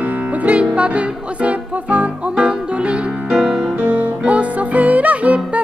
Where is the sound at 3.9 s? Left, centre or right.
Right.